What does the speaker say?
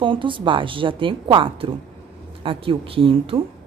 Pontos baixos, já tenho 4. Aqui o quinto.